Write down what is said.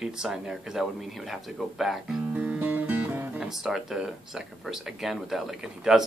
Sign there, because that would mean he would have to go back and start the second verse again with that lick, and he doesn't.